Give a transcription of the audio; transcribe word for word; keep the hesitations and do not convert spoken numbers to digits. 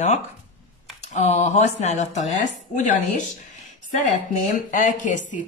A használata lesz, ugyanis szeretném elkészíteni.